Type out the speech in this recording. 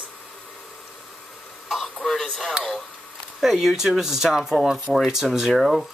Awkward as hell. Hey YouTube, this is Tom414870.